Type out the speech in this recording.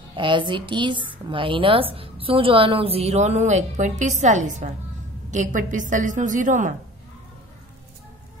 As it is, minus શું જોવાનું? ઝીરોનું 1.45માં કે 1.45નું ઝીરોમાં?